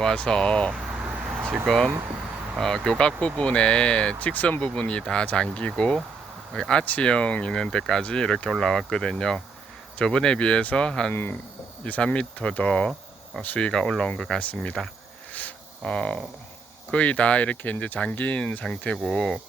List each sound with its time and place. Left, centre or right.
0.0 s speech: centre
1.4 s a sound: right
1.6 s speech: centre
11.1 s speech: left
11.9 s speech: centre
15.3 s a sound: left
15.9 s speech: centre